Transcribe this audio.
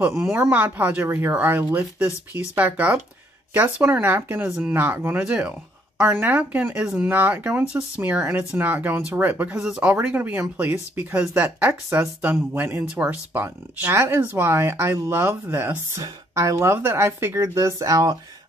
Put more Mod Podge over here, or I lift this piece back up, guess what our napkin is not going to do? Our napkin is not going to smear and it's not going to rip because it's already going to be in place because that excess done went into our sponge. That is why I love this. I love that I figured this out.